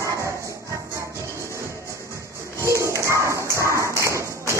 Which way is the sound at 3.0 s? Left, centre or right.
Right.